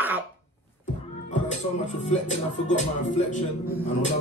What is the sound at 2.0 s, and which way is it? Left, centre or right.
Speech, left.